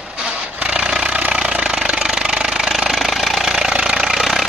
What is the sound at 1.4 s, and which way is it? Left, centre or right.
Jackhammer, centre.